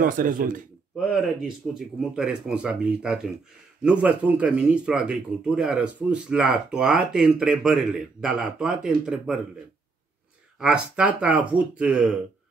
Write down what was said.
O să rezulte. Fără discuții, cu multă responsabilitate. Nu vă spun că ministrul Agriculturii a răspuns la toate întrebările, dar la toate întrebările. A stat, a avut